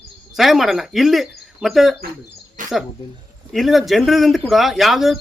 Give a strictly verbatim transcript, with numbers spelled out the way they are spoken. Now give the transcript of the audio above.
ಸಹಾಯ ಮಾಡೋಣ ಇಲ್ಲಿ. ಮತ್ತು ಸರ್, ಇಲ್ಲಿನ ಜನರಿಂದ ಕೂಡ ಯಾವುದೇ.